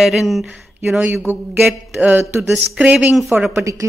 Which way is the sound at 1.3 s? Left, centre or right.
Right.